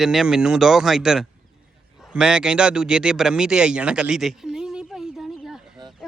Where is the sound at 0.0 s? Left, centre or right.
Centre.